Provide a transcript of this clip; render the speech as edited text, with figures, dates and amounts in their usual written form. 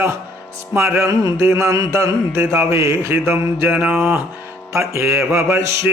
സ്മരന്തി നന്ദന്തി തവേഹിതം ജനാ ത ഏവ.